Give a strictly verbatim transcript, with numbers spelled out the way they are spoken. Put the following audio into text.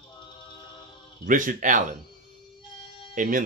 Richard Allen, a minister.